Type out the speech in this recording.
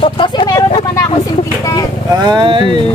Kasi meron naman ako St. Peter. Ay.